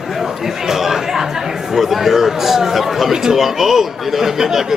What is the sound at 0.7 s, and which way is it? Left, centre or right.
Chatter, centre.